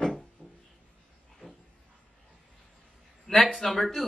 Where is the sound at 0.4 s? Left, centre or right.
Left.